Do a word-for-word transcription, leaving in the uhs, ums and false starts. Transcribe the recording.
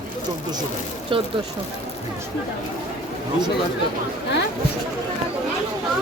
চোদ্দোশো টাকা। চোদ্দোশো। হ্যাঁ।